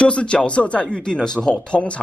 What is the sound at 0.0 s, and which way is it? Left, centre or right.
Speech, centre.